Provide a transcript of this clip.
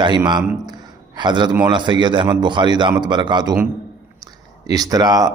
इमाम हज़रत मौलाना सैयद अहमद बुखारी दामत बरकातुहुम। इस तरह।